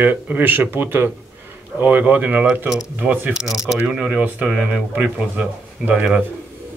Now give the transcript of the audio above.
Je više puta ove godine leteo dvocifreno kao junior i ostavljen je u priplod za dalji rad.